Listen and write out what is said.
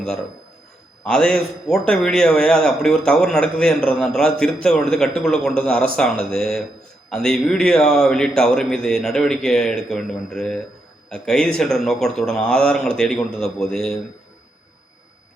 இருந்தார். அதை போட்ட வீடியோவை அது அப்படி ஒரு தவறு நடக்குது என்றால் திருத்த வேண்டியது கட்டுக்குள்ளே கொண்டு வந்த அரசானது அந்த வீடியோ வெளியிட்ட அவர் மீது நடவடிக்கை எடுக்க வேண்டும் என்று கைது சென்ற நோக்கத்துடன் ஆதாரங்களை தேடிக்கொண்டிருந்த போது.